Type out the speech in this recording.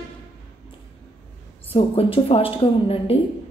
So కొంచెం ఫాస్ట్గా ఉండండి.